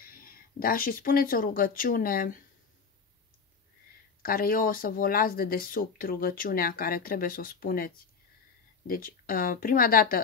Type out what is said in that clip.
Da, și spuneți o rugăciune care eu o să vă las de desubt, rugăciunea care trebuie să o spuneți. Deci, prima dată.